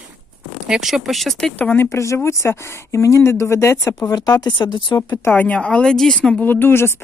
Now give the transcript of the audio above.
Якщо пощастить, то вони приживуться і мені не доведеться повертатися до цього питання. Але дійсно було дуже.